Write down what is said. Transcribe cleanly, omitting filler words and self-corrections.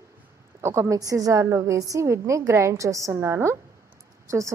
ఒక మిక్సీ జార్లో వేసి వీటిని గ్రైండ్ చేస్తున్నాను.